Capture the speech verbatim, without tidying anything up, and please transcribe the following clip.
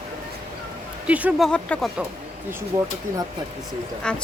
টিস্যুর বহরটা কত? টিস্যু বড়টা তিন হাত থাকতেছে এটা। আচ্ছা।